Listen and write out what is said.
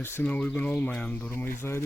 Mevsime uygun olmayan durumu izah.